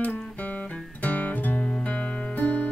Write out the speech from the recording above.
(no speech)